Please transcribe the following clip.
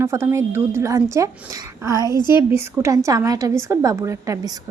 প্রথমে দুধ আনছে, আর এই যে বিস্কুট আনছে, আমার একটা বিস্কুট, বাবুর একটা বিস্কুট।